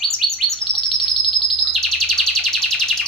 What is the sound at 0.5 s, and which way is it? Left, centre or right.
Bird, centre.